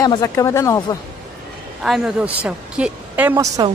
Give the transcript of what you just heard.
É, mas a câmera é nova. Ai, meu Deus do céu, que emoção.